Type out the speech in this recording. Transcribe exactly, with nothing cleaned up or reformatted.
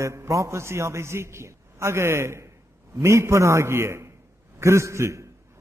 Prophecy of Ezekiel. ஆக மேய்ப்பனாகிய கிறிஸ்து.